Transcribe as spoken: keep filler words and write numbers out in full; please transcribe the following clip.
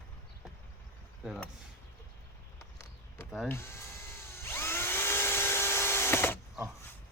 Teraz tutaj. O.